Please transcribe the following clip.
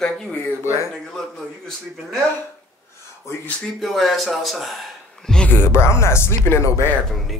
Think you is, boy? Look, nigga, look, you can sleep in there, or you can sleep your ass outside. Nigga, bro, I'm not sleeping in no bathroom, nigga.